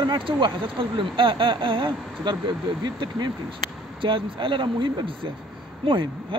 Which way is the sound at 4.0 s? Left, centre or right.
Right.